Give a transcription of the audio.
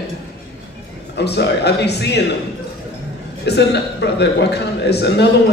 I'm sorry, I be seeing them. It's another brother, Wakanda, it's another one.